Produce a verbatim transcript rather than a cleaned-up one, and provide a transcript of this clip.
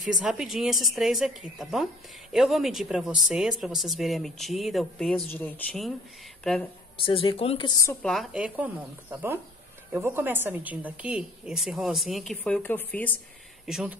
Fiz rapidinho esses três aqui, tá bom? Eu vou medir pra vocês, pra vocês verem a medida, o peso direitinho, pra vocês verem como que esse suplá é econômico, tá bom? Eu vou começar medindo aqui esse rosinha que foi o que eu fiz junto.